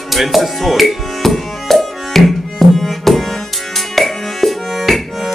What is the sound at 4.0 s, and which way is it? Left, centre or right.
Music, centre.